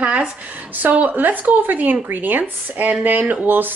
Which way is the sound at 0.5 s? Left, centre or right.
Right.